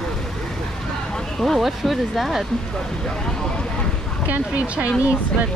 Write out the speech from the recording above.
Oh, what fruit is that? Can't read Chinese, but